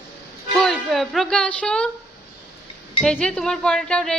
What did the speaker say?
কই প্রজ্ঞা আসো, এই যে তোমার পরোটাও।